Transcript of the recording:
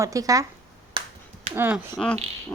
ดที่คะ